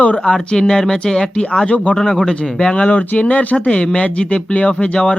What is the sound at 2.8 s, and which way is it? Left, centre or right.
Speech, left.